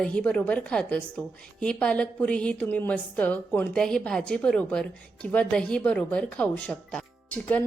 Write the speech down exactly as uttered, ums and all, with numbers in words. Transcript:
दहीबरोबर खात असतो. ही पालकपुरी ही तुम्ही मस्त कोणत्याही भाजीबरोबर किंवा दहीबरोबर खाऊ शकता. चिकन.